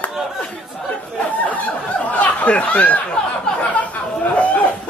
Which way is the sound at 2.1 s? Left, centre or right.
Left.